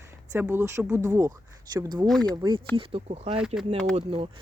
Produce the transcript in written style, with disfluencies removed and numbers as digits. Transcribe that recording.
Це було, щоб удвох, щоб двоє, ви ті, хто кохають одне одного.